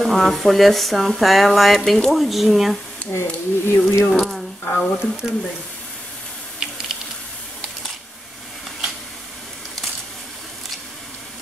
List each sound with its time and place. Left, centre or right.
0.0 s speech: centre
3.1 s speech: left
4.1 s speech: centre
4.6 s speech: left
5.2 s speech: centre